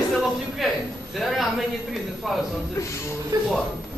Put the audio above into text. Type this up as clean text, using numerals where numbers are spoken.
Of Ukraine. There are many trees and flowers on the floor.